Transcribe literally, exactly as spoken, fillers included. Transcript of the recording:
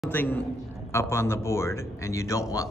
Something up on the board and you don't want